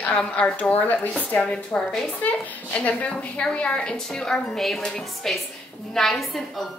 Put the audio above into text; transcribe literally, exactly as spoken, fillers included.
Um, our door that leads down into our basement, and then boom, here we are into our main living space. Nice and open.